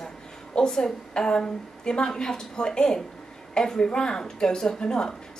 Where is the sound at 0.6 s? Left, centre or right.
Centre.